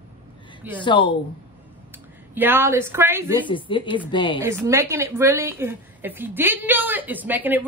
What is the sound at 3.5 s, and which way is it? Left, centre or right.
Speech, centre.